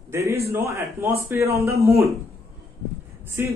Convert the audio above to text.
There is no atmosphere on the moon. See,